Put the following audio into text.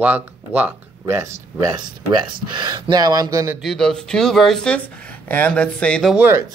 Walk, walk, rest, rest, rest. Now I'm going to do those two verses and let's say the words.